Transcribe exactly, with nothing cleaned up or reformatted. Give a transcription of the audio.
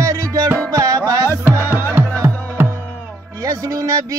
ګړو بابا اسمان کړه. یا زړونه.